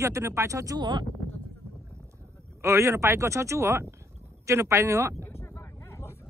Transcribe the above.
Yog tus nws pais txhob tsub os. Yog nws pais koj txhob tsub os. Cia nws pais nws os.